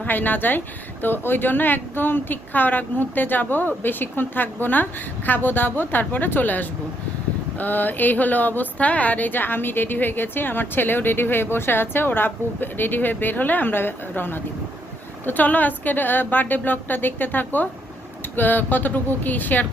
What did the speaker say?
ভাই না যায়, তো ওই জন্য একদম ঠিক খাওয়ার আগ মুহূর্তে যাব, বেশিক্ষণ থাকবো না, খাবো দাবো তারপরে চলে আসবো। এই হলো অবস্থা। আর এই যে আমি রেডি হয়ে গেছি, আমার ছেলেও রেডি হয়ে বসে আছে, ওর আব্বু রেডি হয়ে বের হলে আমরা রওনা দিব। তো চলো আজকের বার্থডে ব্লগটা দেখতে থাকো, কতটুকু কি শেয়ার।